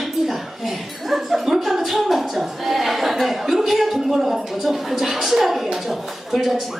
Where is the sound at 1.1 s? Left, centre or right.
Centre.